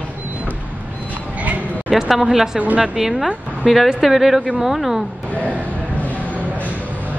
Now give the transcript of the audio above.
Ya estamos en la segunda tienda. Mirad este velero, qué mono.